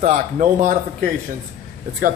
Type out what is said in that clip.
Stock, no modifications. It's got